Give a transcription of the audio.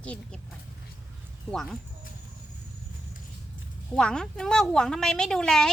กินเก็บก่อน หวง หวงเมื่อหวงทำไมไม่ดูแลให้